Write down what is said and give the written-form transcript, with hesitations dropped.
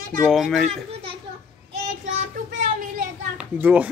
दुआओं में 1 लाख रुपया मिलेगा। दुआओं।